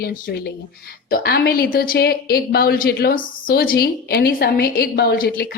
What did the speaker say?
જોઈ લઈએ. તો આ મેં લીધો છે એક બાઉલ જેટલો સોજી, એની સામે એક બાઉલ જેટલી.